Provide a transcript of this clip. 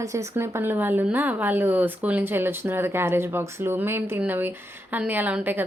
వాళ్ళు చేసుకునే పనులు వాళ్ళు ఉన్నా, వాళ్ళు స్కూల్ నుంచి వెళ్ళొచ్చిన తర్వాత క్యారేజ్ బాక్సులు, మేము తిన్నవి అన్నీ అలా ఉంటాయి కదా.